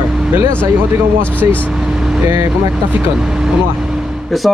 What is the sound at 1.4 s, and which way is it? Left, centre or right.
Speech, right.